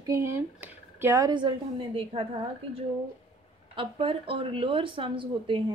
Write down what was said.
हैं। क्या रिजल्ट हमने देखा था कि जो अपर और लोअर सम्स होते हैं।